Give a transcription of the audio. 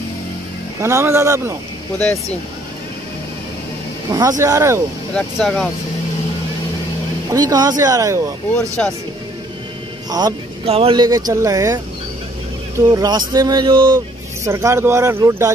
क्या नाम है दादा अपना? उदय सिंह। कहाँ से आ रहे हो? रक्षा गांव से। अभी कहाँ से आ रहे हो आप? ओरछा से। आप कावड़ लेके चल रहे हैं, तो रास्ते में जो सरकार द्वारा रोड डाली।